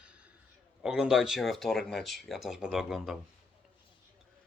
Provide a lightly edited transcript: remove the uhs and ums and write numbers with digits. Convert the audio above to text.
Oglądajcie we wtorek mecz, ja też będę oglądał.